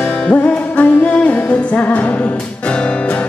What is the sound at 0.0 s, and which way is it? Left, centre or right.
Music, left.